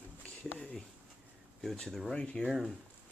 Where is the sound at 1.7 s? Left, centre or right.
Centre.